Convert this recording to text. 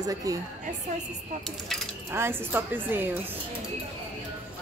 Aqui. É só esses tops. Ah, esses topzinhos.